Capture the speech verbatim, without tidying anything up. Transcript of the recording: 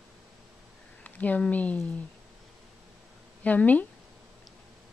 Yummy. Yummy?